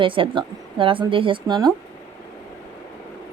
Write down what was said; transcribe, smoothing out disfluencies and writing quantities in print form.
వేసేద్దాం. రసం తీసేసుకున్నాను.